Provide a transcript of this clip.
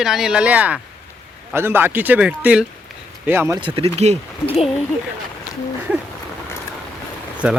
आणि लल्या, अजून बाकीचे भेटतील. हे आम्हाला छत्रीत घे. चला.